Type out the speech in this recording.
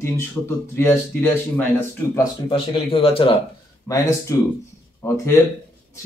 383 minus 2 plus 2 পাশে গেলে কি হবে বাচ্চারা? মাইনাস 2। অতএব।